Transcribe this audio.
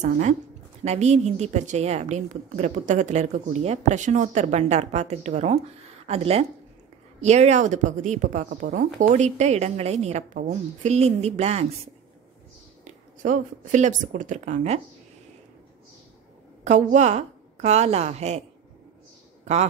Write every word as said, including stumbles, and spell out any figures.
ஆன நவீன் ஹிந்தி பரிச்சய அப்படிங்கிற புத்தகத்தில் இருக்கக்கூடிய பிரஷ்னோத்தர் பண்டார் பார்த்துக்கிட்டு வரோம். அதில் ஏழாவது பகுதி இப்போ பார்க்க போகிறோம். கோடிட்ட இடங்களை நிரப்பவும், fill in the blanks. So fill ups கொடுத்துருக்காங்க. கௌவா காலாக, கா.